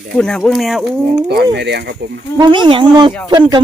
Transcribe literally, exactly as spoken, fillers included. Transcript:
พุ่นน่ะเบิ่งแหน่อู้ ตอนแม่แดงครับผม บ่มีหยังเนาะเพิ่นก็